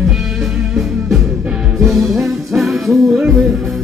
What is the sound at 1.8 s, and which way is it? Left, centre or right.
Music, centre.